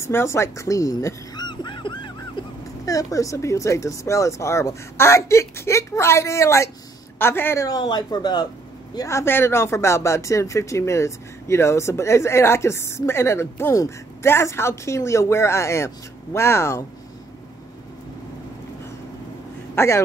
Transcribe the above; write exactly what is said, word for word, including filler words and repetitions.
Smells like clean. I've heard some people say the smell is horrible. I get kicked right in. Like, I've had it on like for about, yeah, I've had it on for about, about ten, fifteen minutes, you know, so, but, and I can smell, and then boom, that's how keenly aware I am. Wow. I got